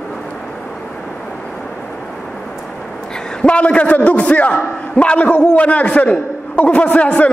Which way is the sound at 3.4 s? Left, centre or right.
Left.